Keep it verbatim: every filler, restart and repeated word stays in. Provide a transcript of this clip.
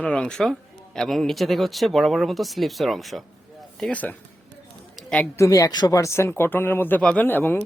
অংশ এবং নিচে থেকে হচ্ছে বরাবরের মতো স্লিভসের অংশ, ঠিক আছে? একদমই একশো পার্সেন্ট কটনের মধ্যে পাবেন এবং।